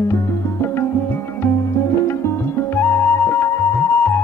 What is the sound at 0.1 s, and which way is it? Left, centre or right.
Music, left.